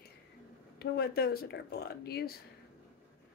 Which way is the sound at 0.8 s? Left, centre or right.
Left.